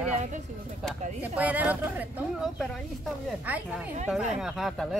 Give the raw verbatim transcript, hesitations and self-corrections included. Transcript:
Se puede dar otro retón. No, pero ahí está bien. Ahí está bien. Está bien, ajá, tal vez.